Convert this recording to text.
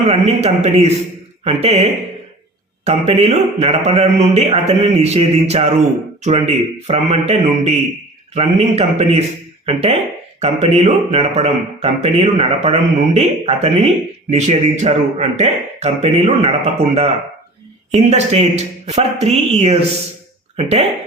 Running companies అంటే కంపెనీలు నడపడం నుండి అతనిని నిషేధించారు. చూడండి, ఫ్రమ్ అంటే నుండి, రన్నింగ్ కంపెనీస్ అంటే కంపెనీలు నడపడం, కంపెనీలు నడపడం నుండి అతనిని నిషేధించారు అంటే కంపెనీలు నడపకుండా. In the state for 3 years అంటే.